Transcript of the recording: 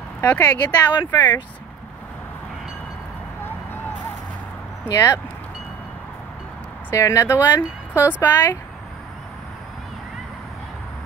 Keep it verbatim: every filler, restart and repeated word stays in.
Okay, get that one first. Yep. Is there another one close by?